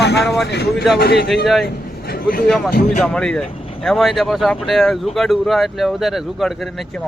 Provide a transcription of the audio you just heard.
કરવાની સુવિધા બધી થઈ જાય, બધું એમાં સુવિધા મળી જાય. એમાં તે પાછું આપણે જુગાડ ઉરા એટલે વધારે જુગાડ કરી નાખીએ.